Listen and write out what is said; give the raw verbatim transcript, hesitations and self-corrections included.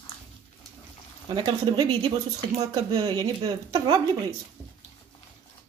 أنا كنخدم غير بيدي، بغيتو تخدموا هكا يعني بالطراب اللي بغيتو.